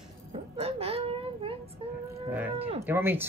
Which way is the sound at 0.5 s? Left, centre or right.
Right.